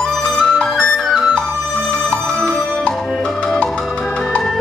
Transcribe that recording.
(no speech)